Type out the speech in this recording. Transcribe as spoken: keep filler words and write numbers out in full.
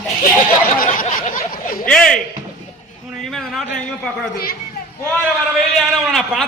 ஏய், உன்னை இனிமே அந்த நாட்டில் எங்கேயுமே பார்க்க கூடாது. போற வர வழியில யாரும் உன்னை நான்.